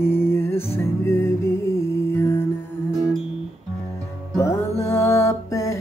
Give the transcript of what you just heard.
සැඟවී යන පලා.